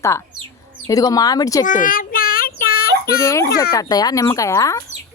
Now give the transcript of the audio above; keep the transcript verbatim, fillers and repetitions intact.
ఇదిగో మామిడి చెట్టు. ఇదేంటి చెట్టు అత్తయ్య? నిమ్మకాయ.